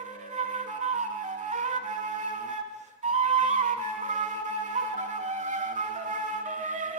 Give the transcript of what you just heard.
(no speech)